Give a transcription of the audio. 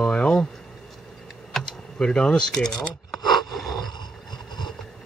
Oil. Put it on the scale.